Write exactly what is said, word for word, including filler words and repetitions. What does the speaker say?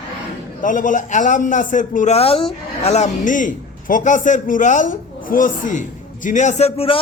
তাহলে বলো, অ্যালামনাসের plural alumni, ফোকাসের plural foci, জিনিয়াসের plural.